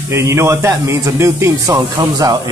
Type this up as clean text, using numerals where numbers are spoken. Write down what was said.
And you know what that means? A new theme song comes out.